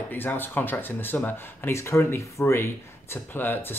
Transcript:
But he's out of contract in the summer and he's currently free to